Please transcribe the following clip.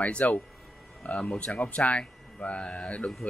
Máy dầu màu trắng ngọc trai và đồng thời.